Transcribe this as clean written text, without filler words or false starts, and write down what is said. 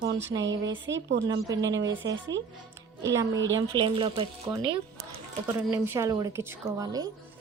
Spoons నెయ్యి వేసి పూర్ణం పిండిని వేసేసి ఇలా మీడియం ఫ్లేమ్లో పెట్టుకొని ఒక 2 నిమిషాలు ఉడికించుకోవాలి.